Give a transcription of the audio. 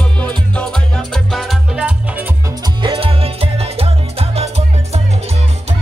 Todito vaya preparando ya, que la ranchera ya ahorita va a comenzar.